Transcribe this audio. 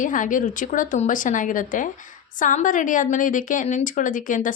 ಹಾಗೆ ರುಚಿ ಕೂಡ ತುಂಬ ಚೆನ್ನಾಗಿರುತ್ತೆ. ಸಾಂಬಾರು ರೆಡಿ ಆದಮೇಲೆ ಇದಕ್ಕೆ ನೆಂಚ್ಕೊಳ್ಳೋದಕ್ಕೆ ಅಂತ.